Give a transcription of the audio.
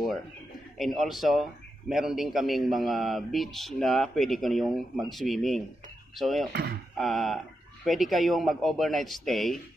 And also, meron din kaming mga beach na pwede kayong mag-swimming. So, pwede kayong mag-overnight stay.